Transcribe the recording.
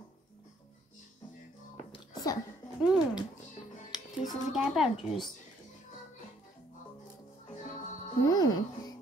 So, this is a eyebrow juice.